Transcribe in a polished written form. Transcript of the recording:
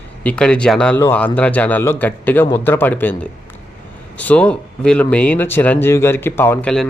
ఇక్కడ జనాల్లో, ఆంధ్ర జనాల్లో గట్టిగా ముద్ర పడిపోయింది. సో వీళ్ళు మెయిన్ చిరంజీవి గారికి, పవన్ కళ్యాణ్.